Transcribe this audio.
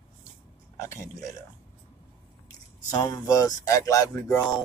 I can't do that though. Some of us act like we grown.